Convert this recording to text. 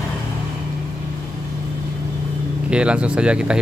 Oke, langsung saja kita